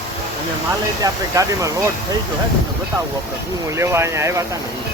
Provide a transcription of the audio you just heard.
અને માલે તે આપણે ગાડીમાં લોડ થઈ ગયો હે, તમને બતાવું આપણે શું લેવા અહીંયા આવ્યા હતા ને.